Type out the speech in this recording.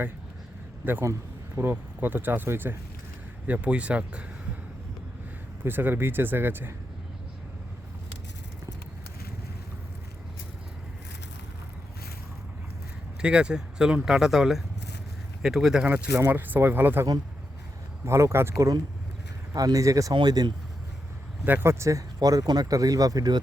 দেখুন পুরো কত চাষ হয়েছে। যে পুঁই শাক, পুঁই শাকের বীজ এসে গেছে। ঠিক আছে, চলুন টাটা তাহলে। এটুকুই দেখানোর ছিল আমার। সবাই ভালো থাকুন, ভালো কাজ করুন আর নিজেকে সময় দিন। দেখা হচ্ছে পরের কোনো একটা রিল বা ভিডিও।